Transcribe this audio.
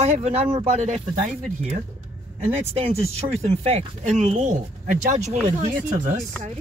I have an unrebutted affidavit here, and that stands as truth and fact in law. A judge will adhere to this.